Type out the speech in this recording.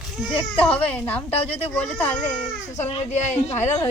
দেখতে হবে, নামটাও যদি বলি তাহলে সোশ্যাল মিডিয়ায় ভাইরাল।